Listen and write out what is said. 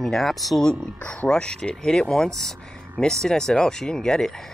Absolutely crushed it. Hit it once, missed it. I said, oh, she didn't get it.